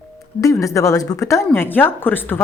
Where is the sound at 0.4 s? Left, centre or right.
Left.